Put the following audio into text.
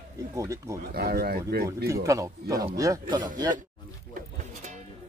It good, it good, it good, it good, it good. Big up. Turn up, turn up, yeah? Turn up, yeah?